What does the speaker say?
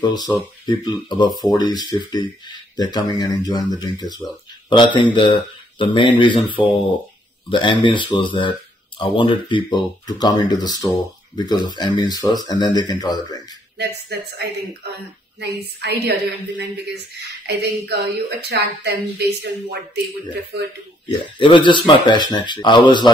So people above 40s, 50, they're coming and enjoying the drink as well. But I think the main reason for the ambience was that I wanted people to come into the store because of ambience first, and then they can try the drink. That's I think, a nice idea to implement, because I think you attract them based on what they would prefer to. Yeah, it was just my passion actually. I always